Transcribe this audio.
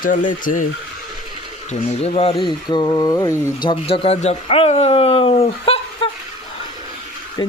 চলেছে, টুনির বাড়ি কই? ঝকঝকা ঝক।